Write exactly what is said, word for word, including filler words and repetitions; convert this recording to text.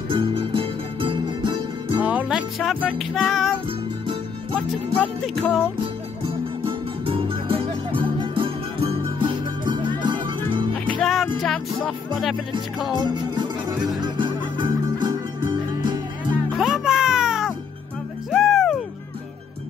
Oh, let's have a crowd. What, did, what are they called? A crowd dance off, whatever it's called. Come on! Woo!